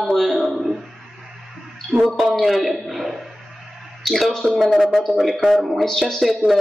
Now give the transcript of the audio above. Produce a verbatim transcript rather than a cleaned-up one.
Мы выполняли, для того, чтобы мы нарабатывали карму. А сейчас светлое.